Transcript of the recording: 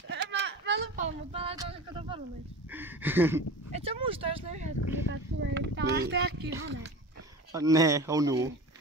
Mä lupaan, mutta mä laitan sen kato valmiiksi. Et sä muista, jos ne yhdet kun tulee, niin pitää lähteä äkkiä haneen. แน่เอาหนู.